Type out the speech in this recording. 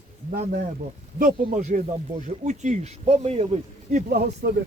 на небо. Допоможи нам, Боже, утіш, помилуй і благослови.